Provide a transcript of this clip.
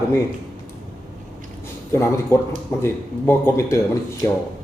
ก็มี เจ้าหน้ามันสิกด มันสิบ่กดมิเตอร์ มันสิเขียว